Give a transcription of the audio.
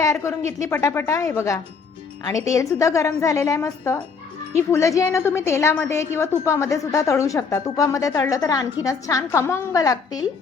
तयार करून घेतली पटापटा, हे बघा. आणि तेल सुद्धा गरम झालेलं आहे मस्त. ही फुलं जी आहे ना, तुम्ही तेलामध्ये किंवा तुपामध्ये सुद्धा तळू शकता. तुपामध्ये तळलं तर आणखीनच छान खमंग लागतील.